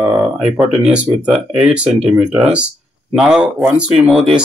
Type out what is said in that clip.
hypotenuse with 8 centimeters. Now once we move this